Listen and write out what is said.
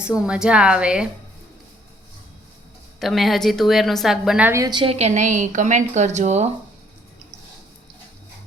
શું મજા આવે. તમે હજી તુવેરનું શાક બનાવ્યું છે કે નહીં, કમેન્ટ કરજો.